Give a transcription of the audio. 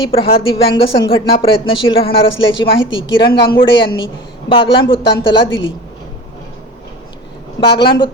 प्रहार दिव्यांग संघटना प्रयत्नशील राहणार असल्याची माहिती किरण गांगुर्डे यांनी बागलाण वृत्तांतला दिली. बागलाण.